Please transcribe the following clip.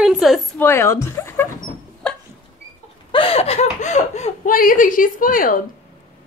Princess spoiled? Why do you think she's spoiled?